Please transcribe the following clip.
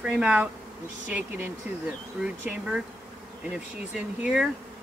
Frame out and shake it into the brood chamber. And if she's in here,